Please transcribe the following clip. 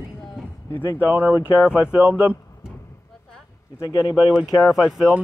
You think the owner would care if I filmed him? What's that? You think anybody would care if I filmed